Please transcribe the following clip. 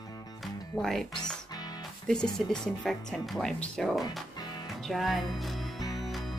Wipes. This is a disinfectant wipe. So, dyan.